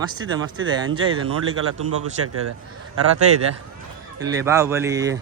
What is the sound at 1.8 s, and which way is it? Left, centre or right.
Speech, right.